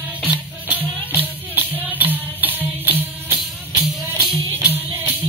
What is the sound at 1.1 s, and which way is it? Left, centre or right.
Music, right.